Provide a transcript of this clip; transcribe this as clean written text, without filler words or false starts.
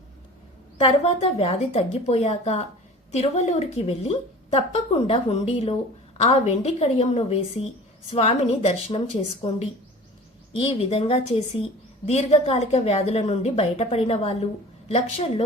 తర్వాత వ్యాధి తగ్గిపోయాక తిరువలూరుకి వెళ్ళి తప్పకుండా హుండీలో ఆ వెండి కడియంను వేసి స్వామిని దర్శనం చేసుకోండి. ఈ విధంగా చేసి దీర్ఘకాలిక వ్యాధుల నుండి బయటపడిన వాళ్ళు లక్షల్లో.